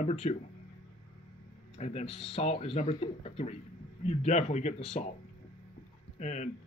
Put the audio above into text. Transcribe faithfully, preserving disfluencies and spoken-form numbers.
Number two. And then salt is number th- three. You definitely get the salt. And